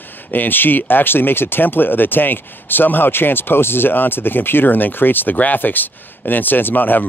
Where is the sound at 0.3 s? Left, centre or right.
Left.